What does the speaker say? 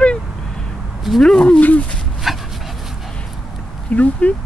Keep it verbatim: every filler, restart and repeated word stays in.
You okay?